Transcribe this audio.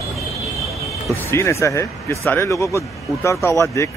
तो सीन ऐसा है कि सारे लोगों को उतरता हुआ देख।